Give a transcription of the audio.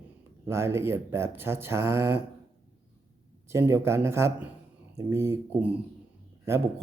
รายละเอียดแบบช้าๆ เช่นเดียวกันนะครับ มีกลุ่ม และบุคคล